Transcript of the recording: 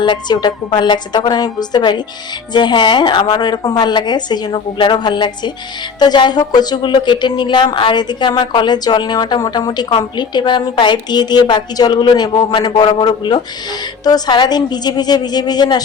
লাগছে, ওটা খুব ভালো লাগছে। তখন আমি বুঝতে পারি যে হ্যাঁ, আমারও এরকম ভাল লাগে, সেই জন্য বুবলারও ভাল লাগছে। তো যাই হোক, কচুগুলো কেটে নিলাম। আর এদিকে আমার কলের জল নেওয়াটা মোটামুটি কমপ্লিট। এবার আমি পাইপ দিয়ে দিয়ে বাকি জলগুলো নেব, মানে বড় বড়গুলো। তো সারাদিন ভিজে ভিজে ভিজে ভিজে না।